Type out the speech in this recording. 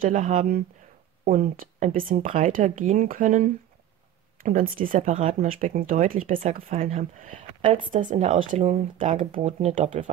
Haben und ein bisschen breiter gehen können und uns die separaten Waschbecken deutlich besser gefallen haben als das in der Ausstellung dargebotene Doppelwaschbecken.